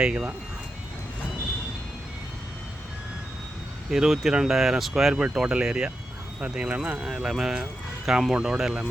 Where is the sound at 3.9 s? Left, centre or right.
Centre.